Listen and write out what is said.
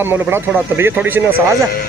मुल्ल बड़ा थोड़ा तबीयत थोड़ी सी नासाज है।